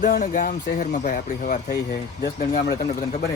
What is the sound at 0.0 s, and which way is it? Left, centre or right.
Speech, left.